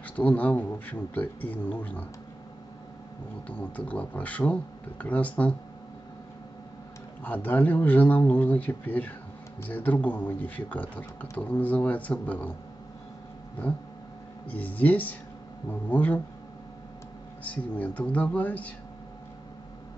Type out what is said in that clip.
Что нам, в общем-то, и нужно. Вот он от угла прошел. Прекрасно. А далее уже нам нужно теперь взять другой модификатор, который называется Bevel. Да? И здесь мы можем сегментов добавить.